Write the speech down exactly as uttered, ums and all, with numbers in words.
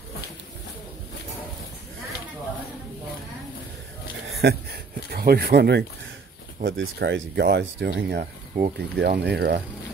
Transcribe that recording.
Probably wondering what this crazy guy's doing uh, walking down there uh,